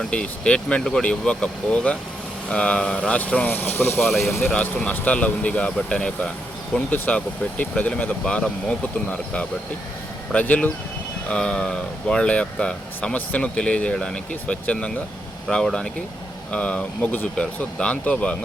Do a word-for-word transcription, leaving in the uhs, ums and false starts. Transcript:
Statement కూడా ఇవ్వకపోగా ఆ, రాష్ట్రం అప్పుల పాలయ్యింది, రాష్ట్రం నష్టాల్లో ఉంది కాబట్టి అనే ఒక కొంటు సాకు పెట్టి ప్రజల మీద భారం మోపుతున్నారు. కాబట్టి ప్రజలు ఆ, వాళ్ళ యొక్క సమస్యను తెలియజేయడానికి స్వచ్ఛందంగా రావడానికి ఆ, మొగ్గు చూపారు. సో దాంతో భాగంగా.